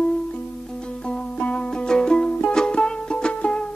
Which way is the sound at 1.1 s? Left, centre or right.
Left.